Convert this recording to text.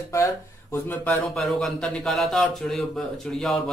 पैर, उसमें पैरों पैरों का अंतर निकाला था और चिड़िया और।